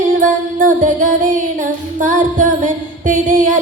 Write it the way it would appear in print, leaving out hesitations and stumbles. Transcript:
വന്നുതക വേണം മാർത്തോമൻ.